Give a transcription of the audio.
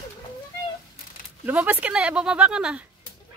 Lumabas ka na, bumaba ka na.